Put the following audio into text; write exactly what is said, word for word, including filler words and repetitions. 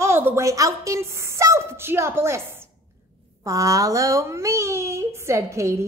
All the way out in South Geopolis. Follow me, said Katie.